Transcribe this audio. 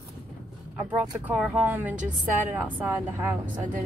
I brought the car home and just sat it outside the house. I didn't